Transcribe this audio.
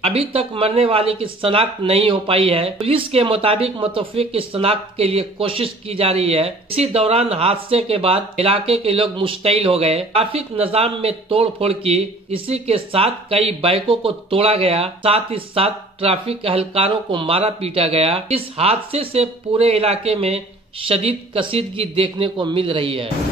अभी तक मरने वाले की शनाख्त नहीं हो पाई है। पुलिस के मुताबिक मुतवफ़्फ़ी की शनाख्त के लिए कोशिश की जा रही है। इसी दौरान हादसे के बाद इलाके के लोग मुश्तइल हो गए। ट्रैफिक निज़ाम में तोड़ फोड़ की, इसी के साथ कई बाइकों को तोड़ा गया, साथ ही साथ ट्रैफिक एहलकारों को मारा पीटा गया। इस हादसे से पूरे इलाके में शदीद कशीदगी देखने को मिल रही है।